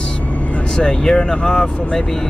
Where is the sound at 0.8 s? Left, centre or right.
Centre.